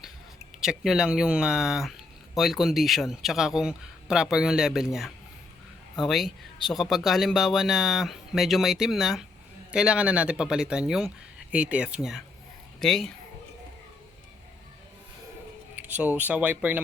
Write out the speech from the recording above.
Check nyo lang yung oil condition, tsaka kung proper yung level niya. Okay? So kapag halimbawa na medyo maitim na, kailangan na natin papalitan yung ATF niya. Okay? So sa wiper naman.